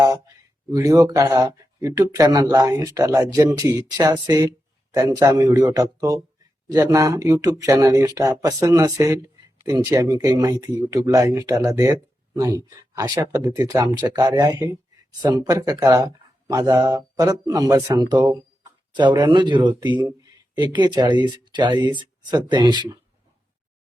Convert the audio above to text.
Video काढा. YouTube चॅनलला, इन्स्टाला ज्यांची इच्छा असेल त्यांचा आम्ही व्हिडिओ टाकतो. ज्यांना यूट्यूब चॅनल, इन्स्टा पसंत नसेल त्यांची आम्ही काही माहिती यूट्यूबला, इन्स्टाला देत नाही. अशा पद्धतीचं आमचं कार्य आहे. संपर्क करा. माझा परत नंबर सांगतो, 9403414087.